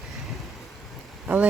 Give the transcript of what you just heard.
Але